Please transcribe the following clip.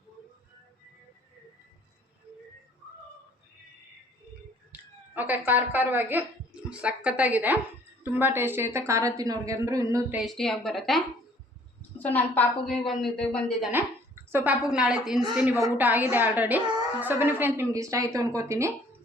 Okay, ಖಾರ ಖಾರವಾಗಿ ಸಖತ್ತಾಗಿದೆ, ತುಂಬ ಟೇಸ್ಟಿ ಇರುತ್ತೆ. ಖಾರ ತಿನ್ನೋರ್ಗೆ ಅಂದರೂ ಇನ್ನೂ ಟೇಸ್ಟಿಯಾಗಿ ಬರುತ್ತೆ. ಸೊ ನಾನು ಪಾಪುಗೆ ಒಂದು ಇದು ಬಂದಿದ್ದಾನೆ. ಸೊ ಪಾಪುಗೆ ನಾಳೆ ತಿನ್ನಿಸ್ತೀನಿ. ಇವಾಗ ಊಟ ಆಗಿದೆ ಆಲ್ರೆಡಿ. ಸೊ ಬನ್ನಿ ಫ್ರೆಂಡ್ಸ್, ನಿಮ್ಗೆ ಇಷ್ಟ ಆಯಿತು ಅನ್ಕೋತೀನಿ.